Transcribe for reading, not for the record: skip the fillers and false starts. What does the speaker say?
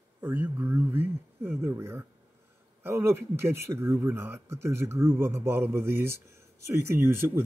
Are you groovy? Oh, there we are. I don't know if you can catch the groove or not, but there's a groove on the bottom of these, so you can use it with